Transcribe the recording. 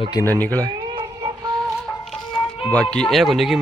किने निकले। बाकी ए कोनी कि।